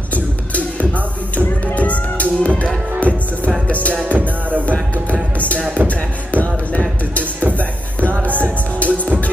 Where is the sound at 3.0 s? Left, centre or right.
Right.